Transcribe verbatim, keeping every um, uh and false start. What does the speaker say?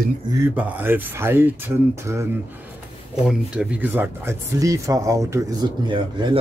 Sind überall Falten drin. Und äh, wie gesagt, als Lieferauto ist es mir relativ